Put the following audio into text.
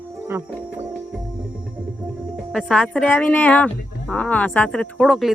પણ સાસરે આવીને, હા, સાસરે થોડોક લીધો.